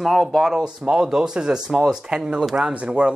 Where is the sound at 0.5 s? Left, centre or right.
Centre.